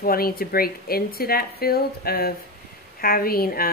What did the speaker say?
Wanting to break into that field of having